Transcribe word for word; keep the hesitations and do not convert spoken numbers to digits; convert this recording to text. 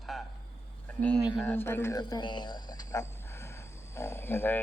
นี่แม่ให้เบิ่งปลาดุงใกล้ๆ เนาะ ก็เลย